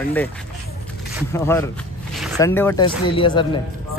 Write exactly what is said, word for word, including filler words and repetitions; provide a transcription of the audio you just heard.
Sunday और Sunday वो test ले लिया सर ने।